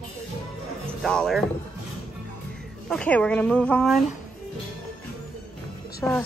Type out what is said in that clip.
It's $1. Okay, we're gonna move on. Just